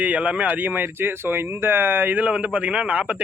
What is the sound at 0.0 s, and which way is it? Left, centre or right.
A man's voice, right.